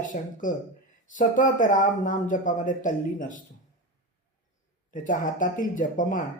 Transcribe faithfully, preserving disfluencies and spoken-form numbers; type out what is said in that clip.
शंकर सतत राम नाम जपामध्ये तल्लीन असतो. त्याच्या हातातील जपमाळ.